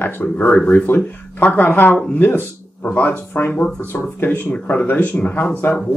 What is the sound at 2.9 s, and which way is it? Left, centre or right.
Speech, left.